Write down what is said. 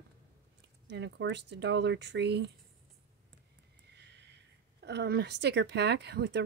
And of course the Dollar Tree sticker pack with the